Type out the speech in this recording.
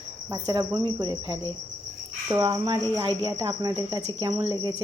বাচ্চারা বমি করে ফেলে। তো আমার এই আইডিয়াটা আপনাদের কাছে কেমন লেগেছে?